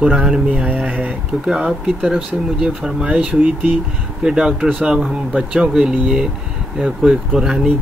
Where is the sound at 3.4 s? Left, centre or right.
Right.